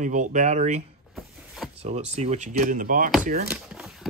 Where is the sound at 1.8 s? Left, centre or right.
Centre.